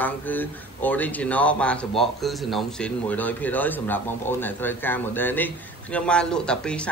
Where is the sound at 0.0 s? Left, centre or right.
Centre.